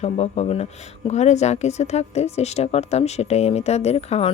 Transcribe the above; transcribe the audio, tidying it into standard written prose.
সম্ভব হবে না। ঘরে যা কিছু থাকতে চেষ্টা করতাম সেটাই আমি তাদের খাওয়ানো।